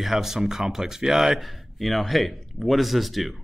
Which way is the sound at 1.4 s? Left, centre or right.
Centre.